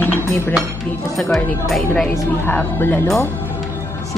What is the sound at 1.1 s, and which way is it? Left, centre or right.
Speech, centre.